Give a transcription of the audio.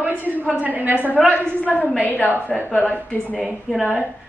I want to do some content in this. I feel like this is like a maid outfit, but like Disney, you know?